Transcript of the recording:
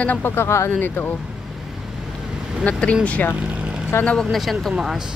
Ang pagkakaano nito, oh. Na-trim siya. Sana wag na siyang tumaas.